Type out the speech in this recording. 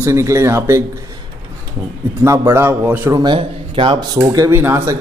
से निकले, यहाँ पे इतना बड़ा वॉशरूम है कि आप सो के भी नहा सकते।